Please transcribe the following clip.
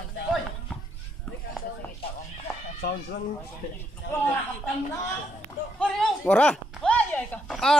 Sounds lang. Wara.